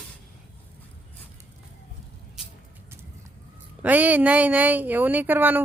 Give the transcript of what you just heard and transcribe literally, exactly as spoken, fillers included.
એ નહીં નહીં, એવું નહીં કરવાનું.